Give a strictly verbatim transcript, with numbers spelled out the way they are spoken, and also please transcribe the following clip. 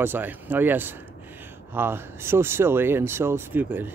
Was I? Oh yes, uh, so silly and so stupid.